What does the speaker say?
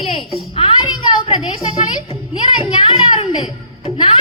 ആര്യങ്കാവ് പ്രദേശങ്ങളിൽ നിറഞ്ഞാടാറുണ്ട്.